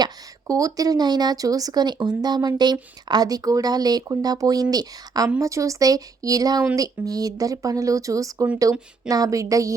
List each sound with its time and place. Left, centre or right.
0.0 s speech: right
3.1 s speech: right
5.4 s speech: right